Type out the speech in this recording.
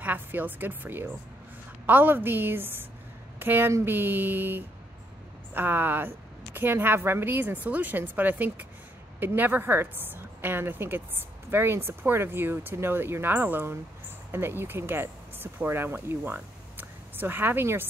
Path feels good for you. All of these can have remedies and solutions, but I think it never hurts, and I think it's very in support of you to know that you're not alone and that you can get support on what you want. So having your